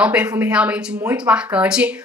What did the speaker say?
É um perfume realmente muito marcante.